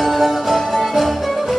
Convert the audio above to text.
(no speech)